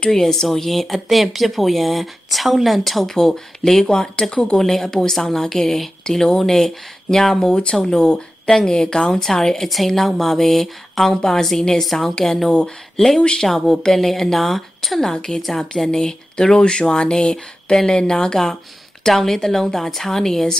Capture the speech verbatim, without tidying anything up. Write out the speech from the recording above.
တွေ့ရဆိုရင်အသင့်ပစ်ဖို့ရန်ခြောက်လှန့်ထုတ်ဖို့လေးခွတစ်ခုကိုလည်းအပိုဆောင်လာခဲ့တယ်။ဒီလိုနဲ့ညမိုးချုပ်လို့သက်ငယ်ခေါင်းချတဲ့အချိန်လောက်မှာပဲအောင်ပါစီနဲ့ဇောင်းကန်းတို့လိပ်ဥရှာဖို့ပင်လယ်အနားထွက်လာခဲ့ကြပြန်တယ်။သူတို့ရွာနဲ့ပင်လယ်နားကတောင်လေးတစ်လုံးသာခြားနေတယ်။